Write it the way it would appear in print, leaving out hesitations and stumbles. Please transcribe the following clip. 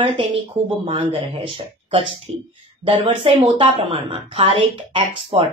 તેની ખૂબ માંગ રહે છે. કચ્છથી દર વર્ષે મોટા પ્રમાણમાં ખારેક એક્સપોર્ટ.